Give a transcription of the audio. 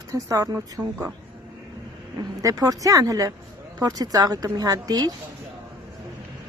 Արդեն սառնություն կա։ Դե փորձի ան հələ, փորձի ծաղիկը մի հատ դիր։